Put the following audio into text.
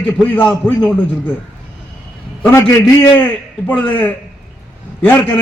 புதிதாக புரிந்து கொண்டு வச்சிருக்கு. நமக்கு டிஏ இப்பொழுது ஏற்கனவே.